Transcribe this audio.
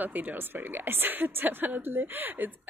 Videos for you guys. Definitely. It's